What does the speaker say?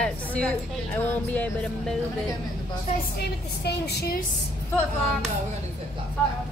That suit, I won't be able to move it. Should I stay with the same shoes? Flip-flop. No, we're gonna do flip-flops.